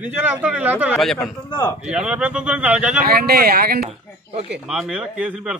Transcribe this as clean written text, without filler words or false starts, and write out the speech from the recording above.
చెప్పండి. మా మీద కేసులు.